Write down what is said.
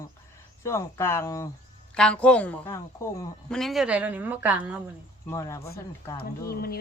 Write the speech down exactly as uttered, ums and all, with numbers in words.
ช่วงกลาง กลางโค้งบ่ กลางโค้ง มื้อนี้เจ้าใดแล้วนี่มันบ่กลางเนาะบ่นี้ บ่ล่ะว่าท่านกลาง วัน ดู ที่มื้อนี้